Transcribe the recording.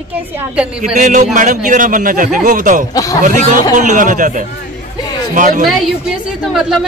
कितने लोग मैडम की तरह बनना चाहते हैं, वो बताओ। वर्दी कौन कौन लगाना चाहता है? स्मार्ट। मैं यूपीएससी तो मतलब।